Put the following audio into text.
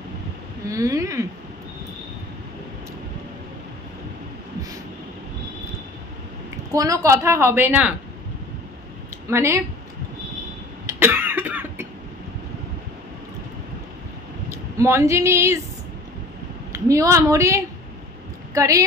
কোনো কথা হবে না, মানে মঞ্জিনিস, মিও আমোরে, করিম।